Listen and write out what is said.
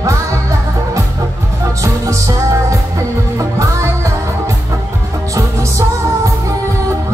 快乐，祝你生日快乐，祝你生日。